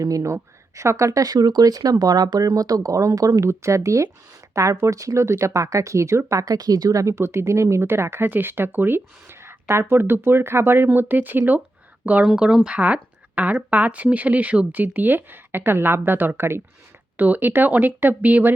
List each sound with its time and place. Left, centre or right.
0.0 s speech: right
0.8 s speech: right
3.5 s speech: right
6.4 s speech: right
12.3 s speech: centre